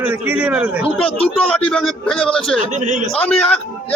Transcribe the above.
দুটো দুটো লাঠি ভেঙে ভেঙে ফেলেছে। আমি এক।